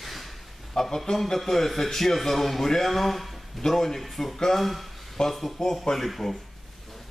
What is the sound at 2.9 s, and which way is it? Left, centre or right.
A man's voice, centre.